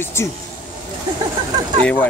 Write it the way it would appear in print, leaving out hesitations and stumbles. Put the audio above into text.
Y bueno.